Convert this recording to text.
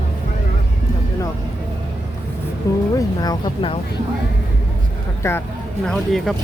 ครับพี่น้อง โอ้ยหนาวครับหนาว อากาศหนาวดีครับ